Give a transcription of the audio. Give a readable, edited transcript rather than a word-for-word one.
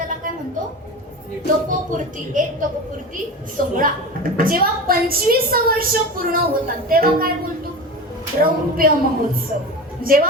त्याला काय म्हणतो? तपोपूर्ती, एक तपोपूर्ती सोहळा. जेव्हा 25 वर्ष पूर्ण होतात तेव्हा काय बोलतो? रौप्य महोत्सव. जेव्हा